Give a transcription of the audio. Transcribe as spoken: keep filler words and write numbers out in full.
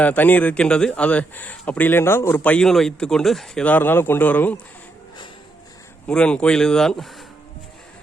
தண்ணீர் இருக்கின்றது. அதை அப்படி இல்லை என்றால் ஒரு பையனில் வைத்துக்கொண்டு எதாக இருந்தாலும் கொண்டு வரவும். முருகன் கோயில் இதுதான்.